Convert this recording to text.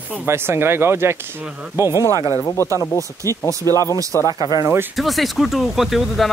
Vai sangrar igual o Jack. Bom, vamos lá, galera. Vou botar no bolso aqui. Vamos subir lá, vamos estourar a caverna hoje. Se vocês curtem o conteúdo da